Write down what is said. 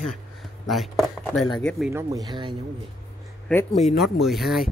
Ha. Đây, đây là Redmi Note 12 nha quý vị. Redmi Note 12.